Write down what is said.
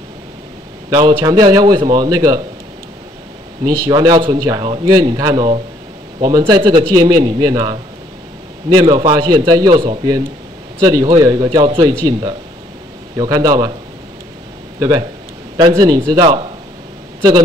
然后强调一下为什么那个你喜欢的要存起来哦，因为你看哦，我们在这个界面里面啊，你有没有发现，在右手边这里会有一个叫最近的，有看到吗？对不对？但是你知道这个。